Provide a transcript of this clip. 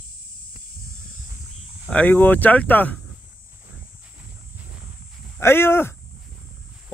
아이고, 짧다. 아유.